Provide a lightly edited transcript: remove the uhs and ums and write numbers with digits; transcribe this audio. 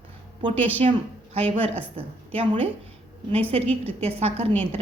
Potassium, fibre असतं, त्यामुळे नैसर्गिकरित्या साखर नियंत्रण.